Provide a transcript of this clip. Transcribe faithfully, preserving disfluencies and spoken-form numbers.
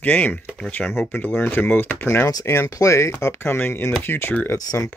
Game, which I'm hoping to learn to most pronounce and play upcoming in the future at some point.